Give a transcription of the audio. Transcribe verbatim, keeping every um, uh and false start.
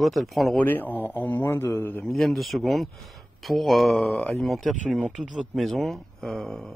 Elle prend le relais en, en moins de, de millièmes de seconde pour euh, alimenter absolument toute votre maison. Euh,